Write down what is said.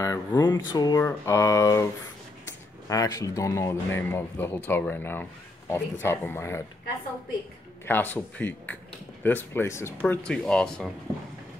Room tour of, I actually don't know the name of the hotel right now off the top of my head. Castle Peak. Castle Peak. This place is pretty awesome.